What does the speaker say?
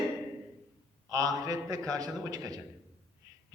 Ahirette karşına o çıkacak.